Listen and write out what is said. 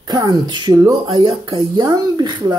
קאנט שלא היה קיים בכלל.